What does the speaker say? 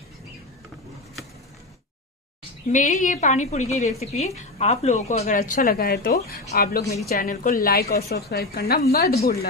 मेरी ये पानी पूरी की रेसिपी आप लोगों को अगर अच्छा लगा है तो आप लोग मेरी चैनल को लाइक और सब्सक्राइब करना मत भूलना।